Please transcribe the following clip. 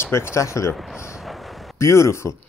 Spectacular, beautiful.